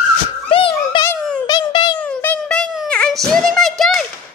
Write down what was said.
Bing, bang, bing, bang, bing, bang. I'm shooting my gun.